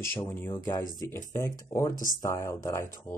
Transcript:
Showing you guys the effect or the style that I told.